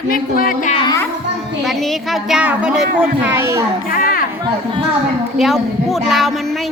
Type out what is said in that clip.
แม่ครัวจ๋า วันนี้ข้าวเจ้าก็เลยพูดไทย จ้า เดี๋ยวพูดลาวมันไม่